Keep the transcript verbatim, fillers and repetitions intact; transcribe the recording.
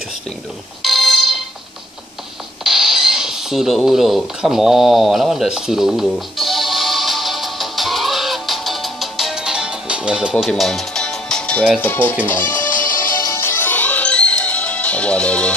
Interesting though. Sudowoodo, come on, I want that Sudowoodo. Where's the Pokemon? Where's the Pokemon? Oh, whatever.